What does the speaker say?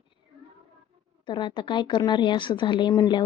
तर आता काय करणार, हे असं झालं आहे म्हणल्यावर.